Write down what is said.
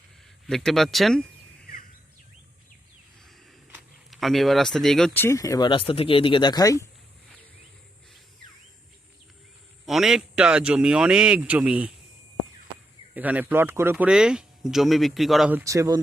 দেখতে পাচ্ছেন। আমি এবার রাস্তা দিয়ে এগোচ্ছি, এবার রাস্তা থেকে এদিকে দেখাই। অনেকটা জমি, অনেক জমি, এখানে প্লট করে করে জমি বিক্রি করা হচ্ছে।